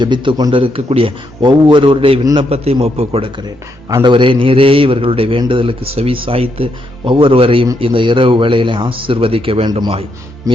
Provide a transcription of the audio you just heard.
ஜெபித்துக் கொண்டிருக்கக்கூடிய ஒவ்வொருவருடைய விண்ணப்பத்தையும் ஒப்புக் கொடுக்கிறேன். ஆண்டவரே, நீரே இவர்களுடைய வேண்டுதலுக்கு செவி சாய்த்து ஒவ்வொருவரையும் இந்த இரவு வேளையிலே ஆசீர்வதிக்க வேண்டுமாய்.